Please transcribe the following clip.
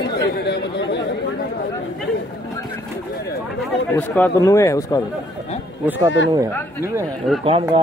उसका तो नुए है, उसका तो नुए है। वो काम का।